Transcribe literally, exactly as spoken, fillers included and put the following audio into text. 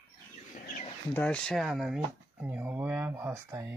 Дальше анами ниҳолоям ҳастанд.